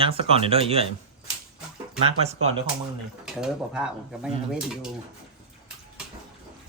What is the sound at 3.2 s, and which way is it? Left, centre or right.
Speech, centre.